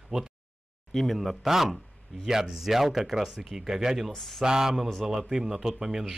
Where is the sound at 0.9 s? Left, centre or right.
Centre.